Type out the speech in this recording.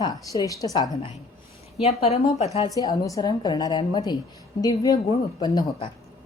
श्रेष्ठ साधन आहे. या परमपथाचे अनुसरण करणाऱ्यांमध्ये दिव्य गुण उत्पन्न होतात.